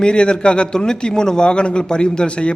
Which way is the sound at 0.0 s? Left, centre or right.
Left.